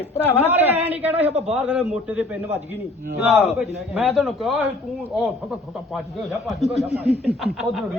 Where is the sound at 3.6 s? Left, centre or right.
Centre.